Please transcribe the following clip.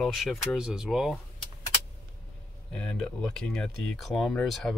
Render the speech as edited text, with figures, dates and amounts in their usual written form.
Shifters as well. And looking at the kilometers, have